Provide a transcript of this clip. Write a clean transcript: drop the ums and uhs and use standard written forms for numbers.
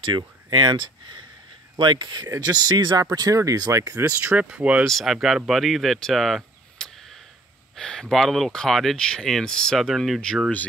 To. And like, just seize opportunities. Like this trip was, I've got a buddy that bought a little cottage in southern New Jersey.